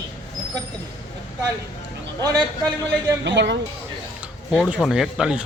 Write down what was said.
31, 41, 41માં લઈ ગયા. 1641.